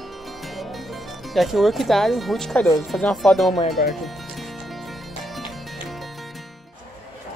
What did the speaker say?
E aqui o Orquidário Ruth Cardoso. Vou fazer uma foto da mamãe agora aqui.